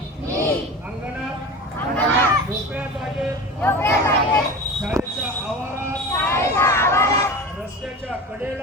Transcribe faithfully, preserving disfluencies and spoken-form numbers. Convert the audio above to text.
अंगणात, मोकळ्या जागेत, शाळेच्या आवारात, रस्त्याच्या कडेला.